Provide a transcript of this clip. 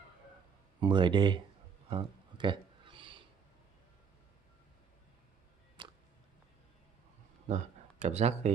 10D. Đó, ok. Rồi, cảm giác thì.